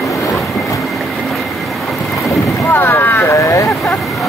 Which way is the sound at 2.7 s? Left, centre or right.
Left.